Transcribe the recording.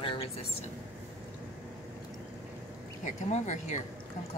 Resistant. Here, come over here. Come close.